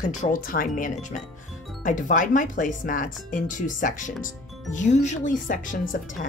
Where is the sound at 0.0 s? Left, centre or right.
Left.